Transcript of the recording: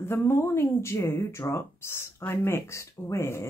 The Morning Dew drops I mixed with